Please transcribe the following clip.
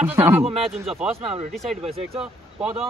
Match हुन्छ। फर्स्टमा हाम्रो डिसाइड भइसकेको छ पदम।